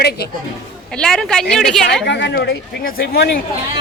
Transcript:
എല്ലാരും കഞ്ഞി കുടിക്കുകയാണ്. പിന്നെ സിമോനി.